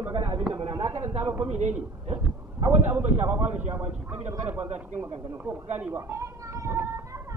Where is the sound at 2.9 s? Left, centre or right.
Right.